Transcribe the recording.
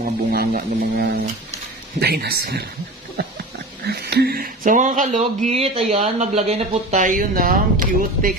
Mga bunganga ng mga dinosaur. So mga kalugit, ayan, maglagay na po tayo ng cutex.